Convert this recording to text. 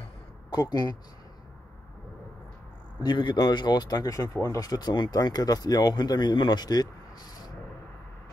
Gucken. Liebe geht an euch raus. Dankeschön für eure Unterstützung und danke, dass ihr auch hinter mir immer noch steht.